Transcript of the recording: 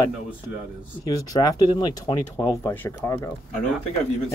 Knows who that is. He was drafted in like 2012 by Chicago. I don't think I've even.